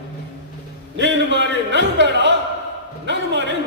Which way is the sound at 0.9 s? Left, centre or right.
Right.